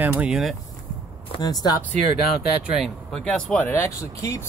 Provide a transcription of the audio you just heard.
Family unit. And then stops here down at that drain. But guess what? It actually keeps